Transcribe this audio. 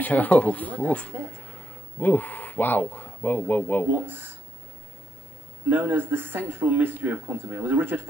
Oh, oof. Oof, wow. Whoa, whoa, whoa. What's known as the central mystery of quantum mechanics was Richard.